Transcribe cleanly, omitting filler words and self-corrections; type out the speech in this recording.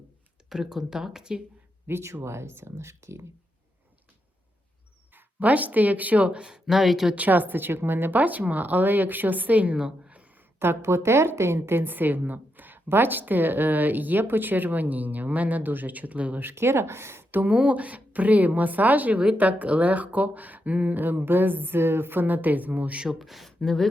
При контакті відчуваються на шкірі. Бачите, якщо навіть от часточок ми не бачимо, але якщо сильно так потерти інтенсивно, бачите, є почервоніння. У мене дуже чутлива шкіра, тому при масажі ви так легко, без фанатизму, щоб не